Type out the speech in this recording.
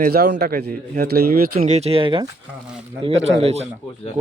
हे जाळून टाकायचे. ह्यातलं हे वेचून घ्यायचे हे आहे का? ते वेचून घ्यायचं.